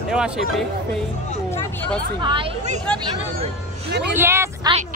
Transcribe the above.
Eu achei perfeito. Tipo assim. Yes, I.